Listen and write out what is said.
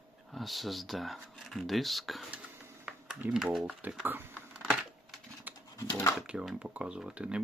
SSD диск і болтик. Болтик я вам показувати не